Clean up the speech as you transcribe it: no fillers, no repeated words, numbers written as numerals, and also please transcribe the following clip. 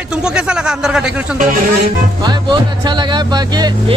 तुमको कैसा लगा अंदर का डेकोरेशन? भाई बहुत अच्छा लगा है। बाकी।